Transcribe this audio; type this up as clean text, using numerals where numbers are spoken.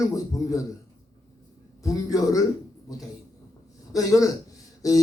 분별을 못하게. 그러니까 이거를.